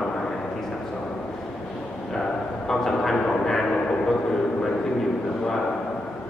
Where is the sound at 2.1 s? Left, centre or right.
Centre.